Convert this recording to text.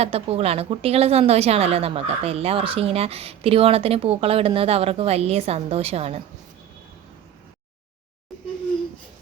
അത്തപ്പൂക്കളാണ്. കുട്ടികളെ സന്തോഷമാണല്ലോ നമുക്ക്. അപ്പോൾ എല്ലാ വർഷവും ഇങ്ങനെ തിരുവോണത്തിന് പൂക്കളം ഇടുന്നത് അവർക്ക് വലിയ സന്തോഷമാണ്.